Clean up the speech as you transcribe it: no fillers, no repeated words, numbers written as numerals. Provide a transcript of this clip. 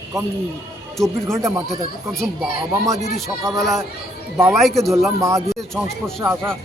কম 24 ঘন্টা মাঠে থাকে, কমসে কম বাবা মা যদি সকালবেলা বাবাইকে ধরলাম, মা যদি সংস্পর্শে আসা।